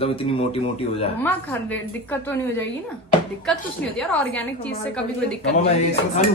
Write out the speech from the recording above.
इतनी मोटी मोटी हो जाए। मम्मा खा दिक्कत तो नहीं हो जाएगी ना? दिक्कत कुछ नहीं होती यार, ऑर्गेनिक चीज से कभी कोई दिक्कत नहीं होती।